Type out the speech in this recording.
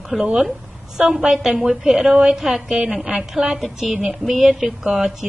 ខ្លួនសូម្បីតែ1%ថាគេនឹងអាចក្លាយទៅជាអ្នកមានឬក៏ជា